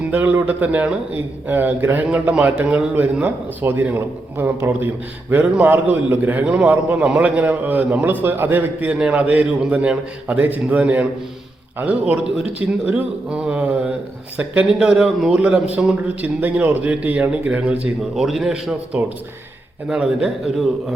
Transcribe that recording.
ചിന്തകളിലൂടെ തന്നെയാണ് ഈ ഗ്രഹങ്ങളുടെ മാറ്റങ്ങളിൽ വരുന്ന സ്വാധീനങ്ങളും പ്രവർത്തിക്കുന്നത്. വേറൊരു മാർഗ്ഗമില്ലല്ലോ. ഗ്രഹങ്ങൾ മാറുമ്പോൾ നമ്മളെങ്ങനെ, നമ്മൾ അതേ വ്യക്തി തന്നെയാണ്, അതേ രൂപം തന്നെയാണ്, അതേ ചിന്ത തന്നെയാണ്. അത് ഒരു സെക്കൻഡിന്റെ ഒരു നൂറിലൊരു അംശം കൊണ്ടൊരു ചിന്ത ഇങ്ങനെ ഒറിജിനേറ്റ് ചെയ്യുകയാണ് ഈ ഗ്രഹങ്ങൾ ചെയ്യുന്നത്. Origination of thoughts എന്നാണ് അതിന്റെ ഒരു.